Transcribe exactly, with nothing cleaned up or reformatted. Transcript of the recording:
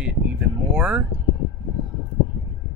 It even more.